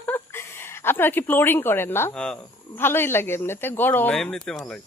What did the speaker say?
আপনারা কি ফ্লোরিং করেন না? হ্যাঁ। ভালোই লাগে এমনিতে গরম। না, এমনিতে ভালোই।